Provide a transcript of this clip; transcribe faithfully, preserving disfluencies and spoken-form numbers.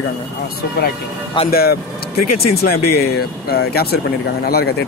Super acting. அந்த cricket சீன்ஸ்லாம் எப்படி கேப்சர் பண்ணியிருக்காங்க? நல்லா இருக்கா?